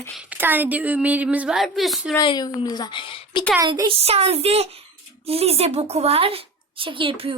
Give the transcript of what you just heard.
Bir tane de Ömer'imiz var. Bir sürü arabamız var. Bir tane de Şanze Lize boku var. Şaka yapıyorum.